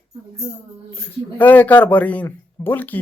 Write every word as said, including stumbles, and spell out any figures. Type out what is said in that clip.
अय कारभारीन, बोल की.